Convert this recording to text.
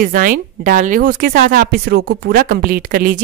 Design डाल रहे हो उसके साथ आप इस रो को पूरा कंप्लीट कर लीजिए।